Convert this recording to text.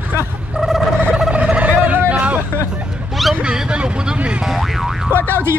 กูต้องหนีสรุปกูต้องหนี ว่าเจ้าที